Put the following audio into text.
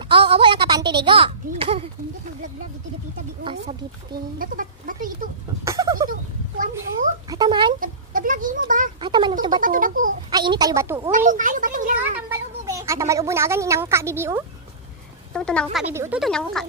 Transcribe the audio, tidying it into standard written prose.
Oh, lang ka panty ligo. Hindi nag-vlog-vlog ito dapita bi oh. Asa bibi. Bato bato ito. Ito kuan bi oh. Ataman. Vlog imo ba? Ataman ito bato. Ay ini tayo bato oy. Tayo bato na tambal ubo be. Ah, tambal ubo na gani nangka bibi oh. Ito nangka bibi oh. Ito nangka.